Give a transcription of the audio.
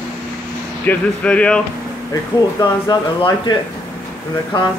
Give this video a cool thumbs up and like it. In the comments.